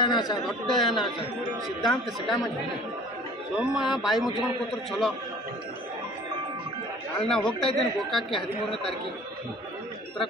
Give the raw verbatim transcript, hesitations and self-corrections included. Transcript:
ಸ ದೊಡ್ಡ ಏನ ಸ- ಸಿದ್ಧಾಂತ ಸಿಕ್ಕಾಮಂಡಿ. ಸೋಮ ಬಾಯಿ ಮುಚ್ಕೊಂಡು ಕೂತ್ರು ಚಲೋ. ನಾಳೆ ನಾ ಹೋಗ್ತಾ ಇದ್ದೇನೆ ಗೋಕಾಕ್ಗೆ ಹದಿಮೂರನೇ ತಾರೀಕಿಗೆ ಉತ್ತರ.